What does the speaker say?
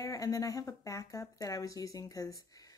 And then I have a backup that I was using because